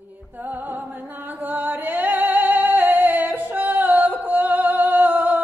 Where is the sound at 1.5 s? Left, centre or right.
Right.